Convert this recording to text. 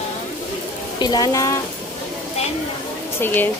Pila na? 10. Sige.